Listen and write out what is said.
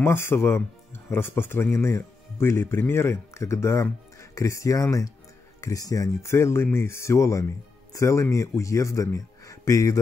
Массово распространены были примеры, когда крестьяне целыми селами, целыми уездами